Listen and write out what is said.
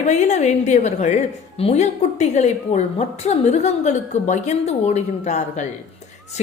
பயில வேண்டியவர்கள் முயல் குட்டிகளைப் போல் மற்ற மிருகங்களுக்கு பயந்து ஓடுகின்றார்கள்.